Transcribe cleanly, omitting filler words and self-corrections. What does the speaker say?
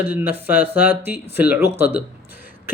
നഫാസാത്തി ഫിൽ ഉഖദ്.